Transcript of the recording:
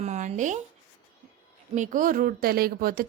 అండి. మీకు రూట్ తెలియకపోతే.